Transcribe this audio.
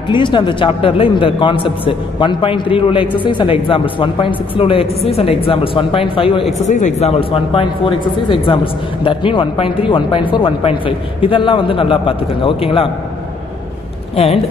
At least அந்த சாப்டரில் இந்த கான்செப்ட்ஸ் 1.3 உள்ள exercise and examples, 1.6 உள்ள exercise and examples, 1.5 exercise examples, 1.4 exercise examples, that mean 1.3, 1.4, 1.5 இதெல்லாம் வந்து நல்லா பார்த்துக்கோங்க. ஓகேங்களா? அண்ட்